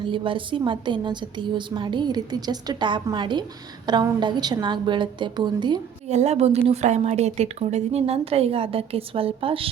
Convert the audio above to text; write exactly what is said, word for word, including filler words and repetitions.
ಒರೆಸಿ ಮತ್ತೆ ಇನ್ನೊಂದು ಸತಿ ಯೂಸ್ ಮಾಡಿ. ಈ ರೀತಿ ಜಸ್ಟ್ ಟ್ಯಾಪ್ ಮಾಡಿ, ರೌಂಡಾಗಿ ಚೆನ್ನಾಗಿ ಬೀಳುತ್ತೆ ಬೂಂದಿ. ಎಲ್ಲ ಬೂಂದಿನೂ ಫ್ರೈ ಮಾಡಿ ಎತ್ತಿಟ್ಕೊಂಡಿದ್ದೀನಿ. ನಂತರ ಈಗ ಅದಕ್ಕೆ ಸ್ವಲ್ಪ.